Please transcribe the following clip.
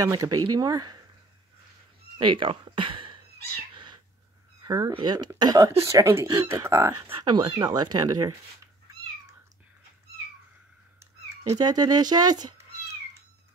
Like a baby more. There you go. Her, it. Oh, it's trying to eat the cloth. I'm not left-handed here. Is that delicious?